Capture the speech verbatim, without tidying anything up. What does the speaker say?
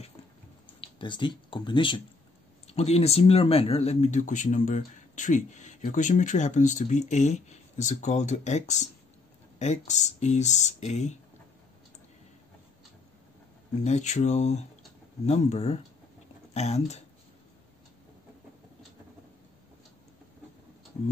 That's the combination. Okay, in a similar manner, let me do question number three. Your question number three happens to be A is equal to X. X is a natural number and